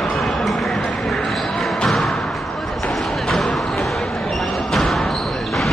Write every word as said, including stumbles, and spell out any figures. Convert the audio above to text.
어제 수순을 너무 달고 있는 거 맞는 건가요?